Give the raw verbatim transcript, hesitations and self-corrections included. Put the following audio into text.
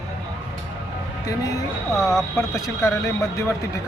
त्यांनी अ, अप्पर तहसील कार्यालय मध्यवर्ती ठिकाणी.